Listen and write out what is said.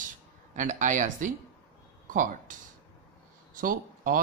and I as the chord. So all